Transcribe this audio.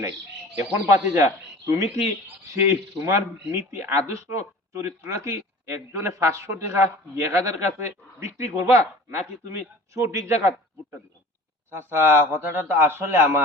নাই। এখন বাতিজা, তুমি কি সেই তোমার নীতি আদর্শ চরিত্রটা কি একজনে 500 টাকা 1000 কাছে বিক্রি করবা, নাকি তুমি সঠিক জায়গা ভোটটা দিবা? চাচা, কথাটা তো আসলে আমার।